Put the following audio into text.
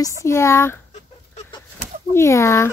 Yeah. Yeah.